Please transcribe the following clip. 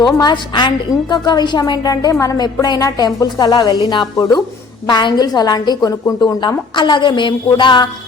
So much. And ఇంకొక విషయం ఏంటంటే, మనం ఎప్పుడైనా టెంపుల్స్కి అలా వెళ్ళినప్పుడు బ్యాంగిల్స్ అలాంటివి కొనుక్కుంటూ ఉంటాము. అలాగే మేము కూడా.